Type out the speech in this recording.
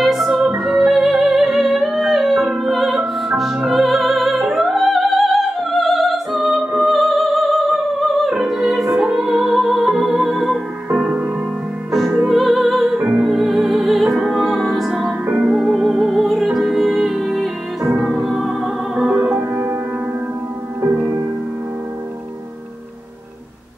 Soupir, je rêve amour des femmes. Je rêve amour des femmes.